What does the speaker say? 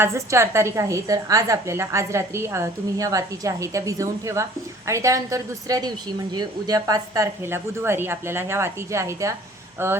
आजच 4 तारीख आहे, तर आज आपल्याला आज रात्री तुम्ही ह्या वाती ज्या आहे त्या भिजवून ठेवा आणि त्यानंतर दुसऱ्या दिवशी म्हणजे उद्या 5 तारखेला बुधवारी आपल्याला ह्या वाती ज्या आहे त्या